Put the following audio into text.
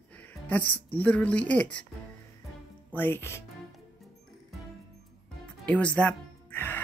That's literally it. Like, it was that.